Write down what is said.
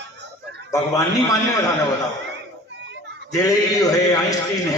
भगवान नहीं मान्यो है थाने बताओ। गैलीलियो है, आइंस्टीन है।